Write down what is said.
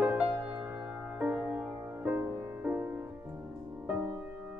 (no speech)